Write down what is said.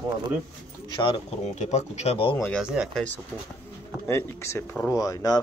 Дорем шаҳри Қурғонтепа, кӯчаи Баҳор, магазини акаи Супон. X Pro.